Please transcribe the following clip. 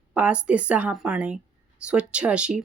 5 ते 6 पाने स्वच्छ अशी.